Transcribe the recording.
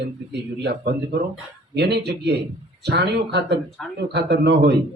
NPK urea બંધ કરો. એની જગ્યાએ છાણિયું ખાતર, છાણિયું ખાતર ન હોય.